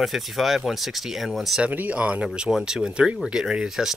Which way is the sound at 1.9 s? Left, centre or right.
Right.